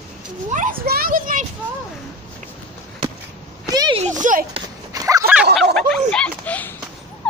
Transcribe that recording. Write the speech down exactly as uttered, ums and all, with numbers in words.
What is wrong with my phone? Jesus.